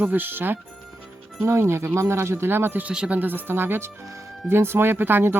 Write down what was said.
Wyższe. No i nie wiem, mam na razie dylemat, jeszcze się będę zastanawiać. Więc moje pytanie do